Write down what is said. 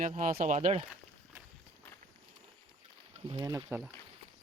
हा असा वादळ भयानक झाला.